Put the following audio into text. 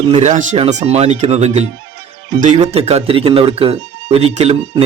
നിരാശയാണ് സമ്മാനിക്കുന്നതെങ്കിൽ ദൈവത്തെ കാത്തിരിക്കുന്നവർക്ക് ഒരിക്കലും.